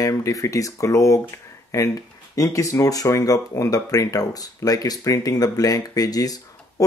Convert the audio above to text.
If it is clogged and ink is not showing up on the printouts, like it's printing the blank pages, or